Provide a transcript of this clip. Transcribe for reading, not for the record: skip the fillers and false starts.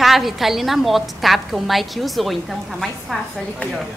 Chave tá ali na moto, tá? Porque o Mike usou, então tá mais fácil, olha aqui, ó.